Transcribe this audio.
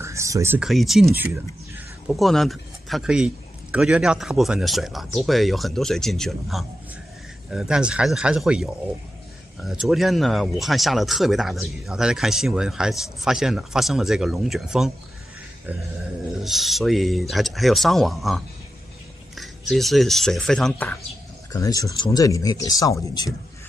水是可以进去的。不过呢，它可以隔绝掉大部分的水了，不会有很多水进去了啊。但是还是会有。昨天呢，武汉下了特别大的雨啊，大家看新闻还发现了发生了这个龙卷风，所以还有伤亡啊。所以是水非常大，可能从这里面给扫进去。